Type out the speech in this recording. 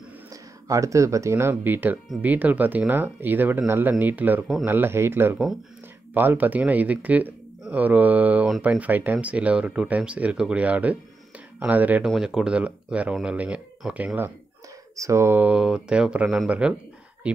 அடுத்தது பார்த்திங்கன்னா beetle. Beetle பார்த்திங்கன்னா இதை விட நல்ல நீட்டில் இருக்கும், நல்ல ஹைட்டில் இருக்கும். பால் பார்த்திங்கன்னா இதுக்கு ஒரு 1.5 டைம்ஸ் இல்லை ஒரு 2 டைம்ஸ் இருக்கக்கூடிய ஆடு. ஆனால் அது ரேட்டும் கொஞ்சம் கூடுதல், வேறு ஒன்றும் இல்லைங்க. ஓகேங்களா? ஸோ தேவைப்படுற நண்பர்கள்.